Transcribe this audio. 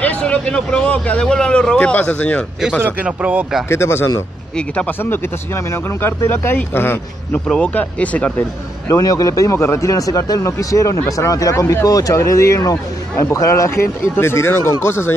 Eso es lo que nos provoca, devuelvan lo robado. ¿Qué pasa, señor? ¿Qué pasa? Eso es lo que nos provoca. ¿Qué está pasando? Y que está pasando que esta señora vino con un cartel acá y nos provoca ese cartel. Lo único que le pedimos es que retiren ese cartel, no quisieron, empezaron a tirar con bizcocho, a agredirnos, a empujar a la gente. Entonces, ¿Le tiraron con cosas, señor?